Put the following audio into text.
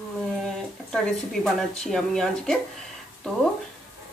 একটা রেসিপি বানাচ্ছি আমি আজকে। তো।